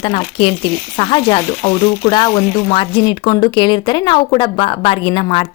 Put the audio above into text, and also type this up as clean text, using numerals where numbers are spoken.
ನಾವು ಕೇಳ್ತೀವಿ, ಸಹಜ ಅದು. ಅವರು ಕೂಡ ಒಂದು ಮಾರ್ಜಿನ್ ಇಟ್ಕೊಂಡು ಕೇಳಿರ್ತಾರೆ, ನಾವು ಕೂಡ ಬಾರ್ಗಿನ ಮಾಡ್ತೀವಿ.